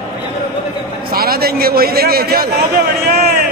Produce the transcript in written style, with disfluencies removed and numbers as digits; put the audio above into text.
सारा देंगे, वही देंगे, चल। बढ़िया।